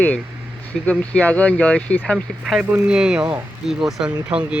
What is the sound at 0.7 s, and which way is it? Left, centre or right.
Speech, centre.